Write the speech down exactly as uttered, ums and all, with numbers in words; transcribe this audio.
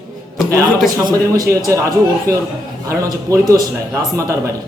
হ্যাঁ, আমাকে সাংবাদিক সে হচ্ছে রাজু ওরফে ওর ভালো নাম হচ্ছে পরিতোষ রায়, রাজমাতার বাড়ি।